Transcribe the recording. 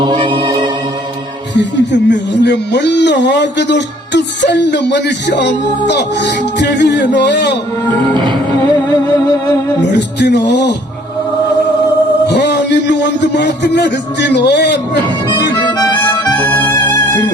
ನಿನ್ನ ಮೇಲೆ ಮಣ್ಣು ಹಾಕದಷ್ಟು ಸಣ್ಣ ಮನುಷ್ಯ ಅಂತ ತಿಳಿಯನೋ? ನಡೆಸ್ತೀನೋ? ಹಾ, ನಿನ್ನ ಒಂದು ಮಾತು ನಡೆಸ್ತೀನೋ? ನಡೆಸ್ತೀನಿ.